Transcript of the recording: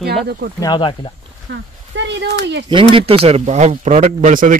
ಯಾವ್ದು ಕೊಟ್ಟಿಲ್ಲ. ಯಾವ್ದು ಹಾಕಿಲ್ಲ. ಸರ್, ಇದು ಎಷ್ಟು ಹೆಂಗಿತ್ತು ಸರ್ ಆ ಪ್ರಾಡಕ್ಟ್ ಬಳಸೋದಕ್ಕೆ?